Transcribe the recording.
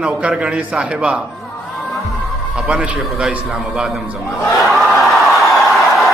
نوکر ګڼې صاحبه، خپه نه شې، خدای اسلام آباد هم زما.